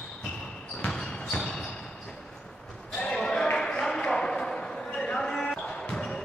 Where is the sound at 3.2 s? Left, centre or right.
Centre.